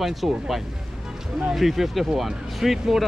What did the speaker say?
Pine, sour pine. 350 for one. Sweet more than.